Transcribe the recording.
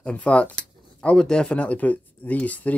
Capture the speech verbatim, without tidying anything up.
In fact, I would definitely put these three.